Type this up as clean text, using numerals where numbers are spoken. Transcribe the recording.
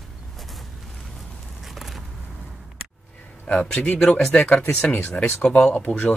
Při výběru SD karty jsem nic neriskoval a použil